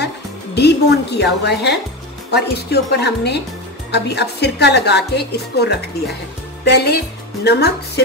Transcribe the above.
डीबोन किया हुआ है और इसके ऊपर हमने अभी अब सिरका लगा के इसको रख दिया है। पहले नमक।